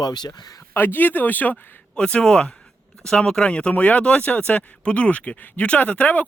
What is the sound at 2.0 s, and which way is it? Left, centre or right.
Speech, left.